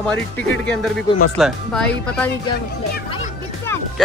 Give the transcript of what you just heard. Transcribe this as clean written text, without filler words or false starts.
हमारी टिकट के अंदर भी कोई मसला है भाई, पता नहीं क्या मसला है।